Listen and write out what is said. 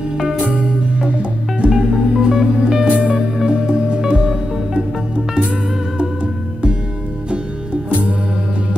(no speech)